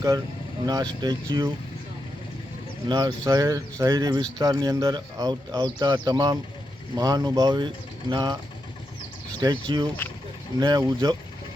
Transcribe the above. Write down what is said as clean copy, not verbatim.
ના સ્ટેચ્યુના શહેરી વિસ્તારની અંદર આવતા તમામ મહાનુભાવીના સ્ટેચ્યુને.